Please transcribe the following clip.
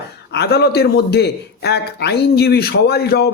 আদালতের মধ্যে এক আইনজীবী সওয়াল জবাব।